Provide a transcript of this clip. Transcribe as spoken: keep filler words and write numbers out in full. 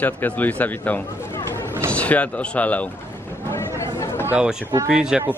Siatkę z Louisa Vuitton. Świat oszalał. Udało się kupić. Ja kupiłem.